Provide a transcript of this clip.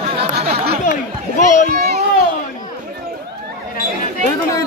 Bugoy! Bugoy! Ito na.